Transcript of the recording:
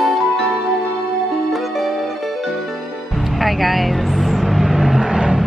Hi guys.